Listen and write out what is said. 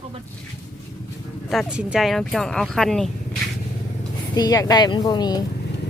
ตัดสินใจเนาะพี่น้องเอาคันนี่ สีอยากได้มันบ่มี